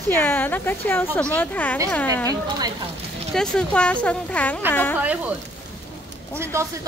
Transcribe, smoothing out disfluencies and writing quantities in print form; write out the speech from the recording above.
呀，那个叫什么糖啊？这是花生糖吗？都可以混，吃多吃。